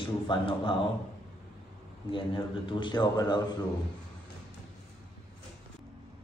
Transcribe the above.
သူ煩惱好，然後就拄小个老师。